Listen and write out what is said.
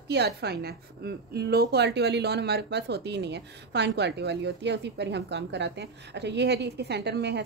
की आज फाइन है, लो क्वालिटी वाली लॉन हमारे पास होती ही नहीं है, फाइन क्वालिटी वाली होती है, उसी पर ही हम काम कराते हैं। अच्छा ये है जी, इसके सेंटर में है।